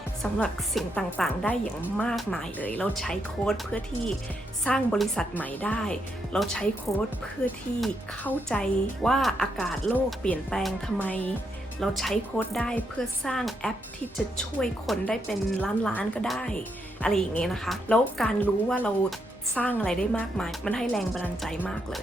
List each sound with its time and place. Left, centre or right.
0.2 s a woman's voice: centre